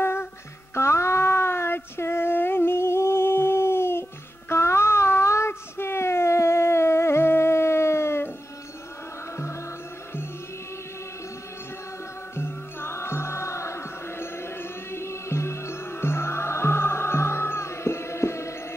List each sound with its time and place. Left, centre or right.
0.0 s music: left
0.7 s child singing: left
4.5 s a sound: left
12.4 s music: left